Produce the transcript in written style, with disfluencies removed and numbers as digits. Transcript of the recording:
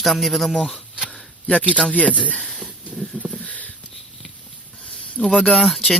Tam nie wiadomo jakiej tam wiedzy. Uwaga, cięcie.